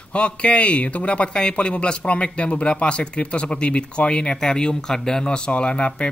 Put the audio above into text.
Oke, untuk mendapatkan iPhone 15 Pro Max dan beberapa aset kripto seperti Bitcoin, Ethereum, Cardano, Solana,